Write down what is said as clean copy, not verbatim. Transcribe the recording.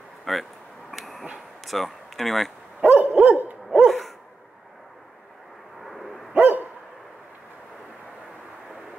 All right. So anyway.